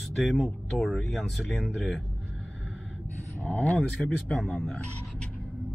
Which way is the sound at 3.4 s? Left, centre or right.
Left.